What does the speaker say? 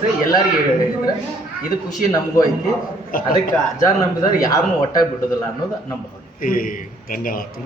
ಎಲ್ಲರಿಗೂ ಹೇಳಿದ್ರೆ ಇದು ಖುಷಿ ನಮಗೂ ಐತಿ. ಅದಕ್ಕೆ ಅಜ್ಜಾರ್ ನಂಬಿದವ್ರು ಯಾರನ್ನೂ ಒಟ್ಟಾಗಿ ಬಿಡೋದಿಲ್ಲ ಅನ್ನೋದು ನಮ್ಮ ಭಾವನೆ. ಧನ್ಯವಾದ.